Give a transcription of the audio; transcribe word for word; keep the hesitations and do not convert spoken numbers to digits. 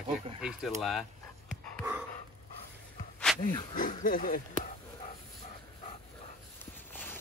Okay. He's still alive. Damn.